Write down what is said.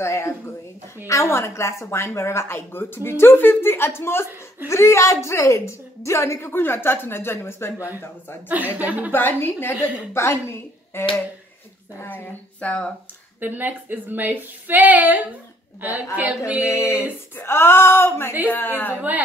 I am going. I want a glass of wine wherever I go to be 250, at most 300. Ndio nikikunywa tatu najua nimespend 1000. Naenda nyumbani, naenda nyumbani. Eh. Haya, sawa. The next is my fave, The Alchemist. Oh my God. This is where